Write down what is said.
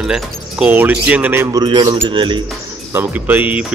തന്നെ ക്വാളിറ്റി എങ്ങനെ ഇമ്പ്രൂവ് ചെയ്യണമെന്ന് വെച്ച് കഴിഞ്ഞാൽ നമുക്കിപ്പോൾ ഈ